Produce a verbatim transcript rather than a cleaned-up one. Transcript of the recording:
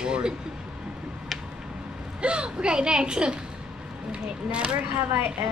Boring. Okay, next. Okay, never have I.